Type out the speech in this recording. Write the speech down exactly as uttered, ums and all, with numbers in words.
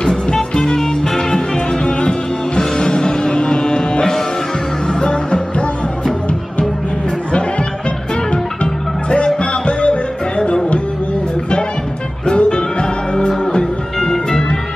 Take my baby and away we fly, blow the night away.